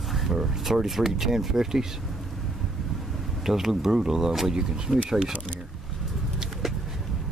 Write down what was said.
Or 33 1050s. Does look brutal though, but you can, let me show you something here.